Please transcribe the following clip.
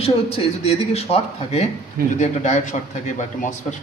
বিষয় হচ্ছে যদি এদিকে শর্ট থাকে, যদি একটা ডায়োড শর্ট থাকে বা একটা মসফেট।